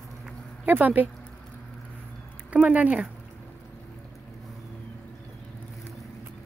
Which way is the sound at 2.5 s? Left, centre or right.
Centre.